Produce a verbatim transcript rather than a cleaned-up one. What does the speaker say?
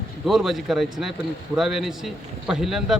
डोलबाजी करायची नाही, पण पुराव्यानिशी पहिल्यांदा.